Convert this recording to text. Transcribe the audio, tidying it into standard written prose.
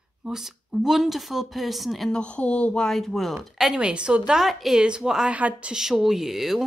Most wonderful person in the whole wide world. Anyway, so that is what I had to show you.